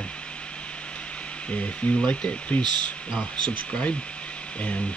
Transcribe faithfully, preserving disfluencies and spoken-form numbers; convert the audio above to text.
If you liked it, please uh, subscribe and.